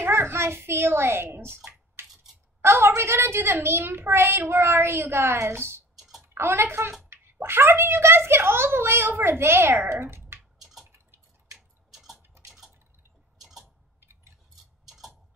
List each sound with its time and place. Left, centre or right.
0.0 s a child's voice: right
2.6 s a woman's voice: right
5.9 s clicking: centre
6.2 s a child's voice: right
10.6 s a sound: centre
11.5 s tick-tock: centre
12.4 s dishes: centre
13.4 s a sound: centre
14.9 s tick-tock: centre